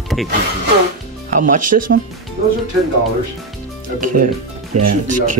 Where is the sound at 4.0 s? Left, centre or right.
Right.